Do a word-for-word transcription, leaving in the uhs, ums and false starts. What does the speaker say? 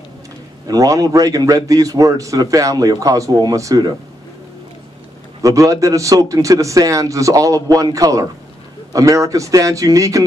And Ronald Reagan read these words to the family of Kazuo Masuda. The blood that is soaked into the sands is all of one color. America stands unique in